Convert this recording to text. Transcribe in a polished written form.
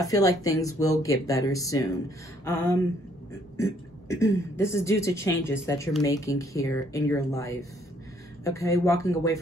I feel like things will get better soon. This is due to changes that you're making here in your life. Okay, walking away